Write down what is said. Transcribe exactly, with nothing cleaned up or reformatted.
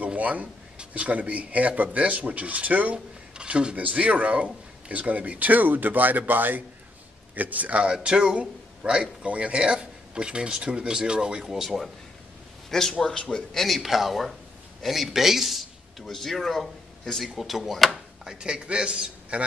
The one is going to be half of this, which is two. two to the zero is going to be two divided by it's uh, two, right, going in half, which means two to the zero equals one. This works with any power, any base to a zero is equal to one. I take this and I